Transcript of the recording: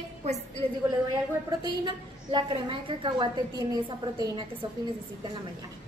Pues les digo, le doy algo de proteína. La crema de cacahuate tiene esa proteína que Sofi necesita en la mañana.